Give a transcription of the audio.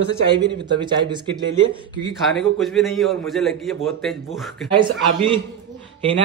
चाय भी नहीं पीता, अभी चाय बिस्किट ले लिए क्योंकि खाने को कुछ भी नहीं है और मुझे लगी है बहुत तेज भूख। गाइस अभी हिना।